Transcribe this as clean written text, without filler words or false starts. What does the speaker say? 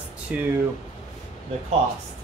To the cost.